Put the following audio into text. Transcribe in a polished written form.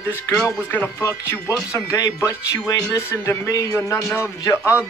This girl was gonna fuck you up someday, but you ain't listen to me or none of your other.